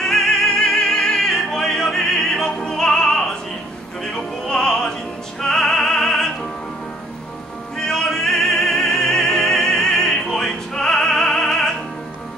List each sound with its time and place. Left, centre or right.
0.0 s opera: centre
5.4 s music: centre
7.7 s opera: centre